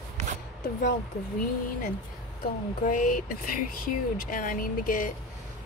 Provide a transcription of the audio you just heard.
They're all green and going great, and they're huge, and I need to get